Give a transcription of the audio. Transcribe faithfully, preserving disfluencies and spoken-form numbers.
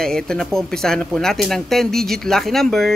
Ito na po, umpisahan na po natin ang ten digit lucky number.